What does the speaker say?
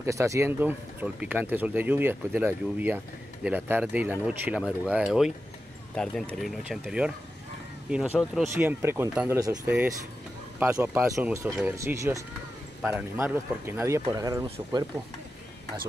Que está haciendo, sol picante, sol de lluvia, después de la lluvia de la tarde y la noche y la madrugada de hoy, tarde anterior y noche anterior. Y nosotros siempre contándoles a ustedes paso a paso nuestros ejercicios para animarlos, porque nadie podrá agarrar nuestro cuerpo.